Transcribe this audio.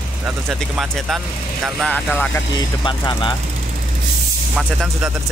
Sudah terjadi kemacetan karena ada laka di depan sana. Kemacetan sudah terjadi.